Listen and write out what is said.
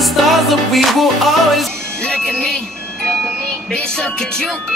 Stars that we will always look at me, bitch, look at you.